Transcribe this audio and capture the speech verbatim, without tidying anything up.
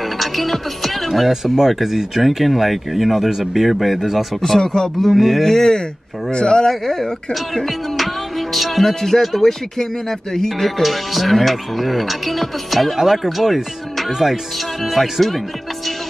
Yeah, that's a bar, because he's drinking, like, you know, there's a beer, but there's also called, so called Blue Moon. Yeah, yeah. For real. So I like, hey, okay, okay. And not just that, the way she came in after he did that. Yeah, for real. I, I like her voice. It's like, it's like soothing.